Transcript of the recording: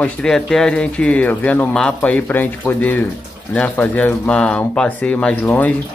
Mostrei até a gente vendo o mapa aí pra gente poder, né, fazer um passeio mais longe.